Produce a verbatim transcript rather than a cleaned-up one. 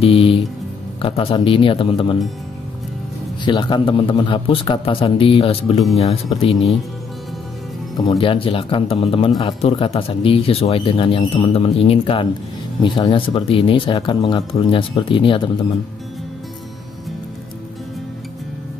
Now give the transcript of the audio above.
Di kata sandi ini ya teman-teman. Silahkan teman-teman hapus kata sandi sebelumnya seperti ini. Kemudian silahkan teman-teman atur kata sandi sesuai dengan yang teman-teman inginkan. Misalnya seperti ini, saya akan mengaturnya seperti ini ya teman-teman.